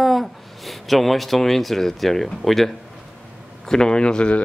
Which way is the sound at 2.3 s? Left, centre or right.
Centre.